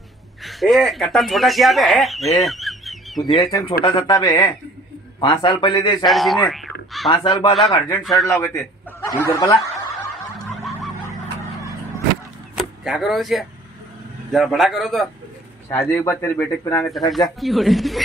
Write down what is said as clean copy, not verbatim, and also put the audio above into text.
ए, कत्ता छोटा सिया बे है। ए, तू देश टाइम छोटा सत्ता बे है। 5 साल पहले दे शर्ट सीने, 5 साल बाद आक अर्जेंट शर्ट लाओ ते। इन कर पला। क्या करो इसे? जरा बड़ा करो तो। शादी के बाद तेरे बेटे के पहनाएंगे, चल जा।